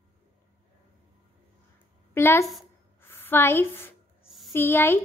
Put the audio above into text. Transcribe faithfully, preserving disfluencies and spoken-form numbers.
plus five C I.